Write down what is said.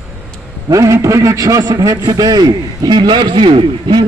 Will you put your trust in him today? He loves you. He